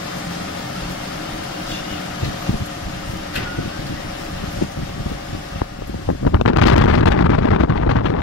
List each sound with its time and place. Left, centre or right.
6.2 s wind noise: left